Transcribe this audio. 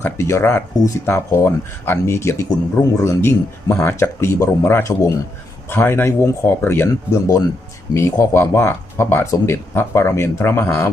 ขัตติยราชภูสิตาภรณ์อันมีเกียรติคุณรุ่งเรืองยิ่ง มหาจักรีบรมราชวงศ์ภายในวงขอบเหรียญเบื้องบน มีข้อความว่าพระบาทสมเด็จพระปรเมนทรมหา